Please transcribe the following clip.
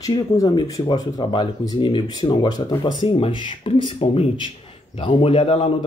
Com os amigos se gosta do trabalho, com os inimigos se não gosta tanto assim, mas principalmente dá uma olhada lá no